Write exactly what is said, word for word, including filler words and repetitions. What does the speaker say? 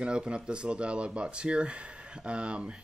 Going to open up this little dialog box here. Um,